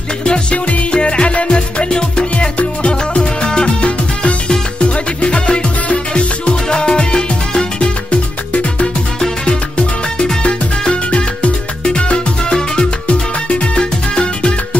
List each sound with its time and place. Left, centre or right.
0.2 s music: left
13.7 s music: left